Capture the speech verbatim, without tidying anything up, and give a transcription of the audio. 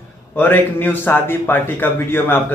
और एक न्यू शादी पार्टी का वीडियो में आपका।